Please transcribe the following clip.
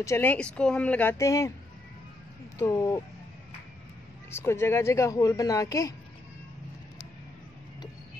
चलें इसको हम लगाते हैं। तो इसको जगह जगह होल बना के। तो।